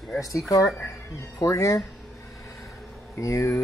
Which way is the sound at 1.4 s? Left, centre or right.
Left.